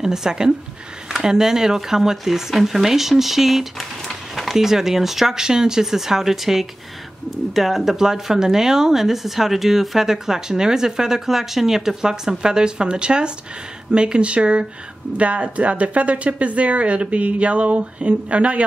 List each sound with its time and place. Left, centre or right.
0.0 s speech: centre; by 18.6 s right